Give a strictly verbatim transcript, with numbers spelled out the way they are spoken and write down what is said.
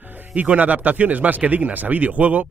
Y con adaptaciones más que dignas a videojuego.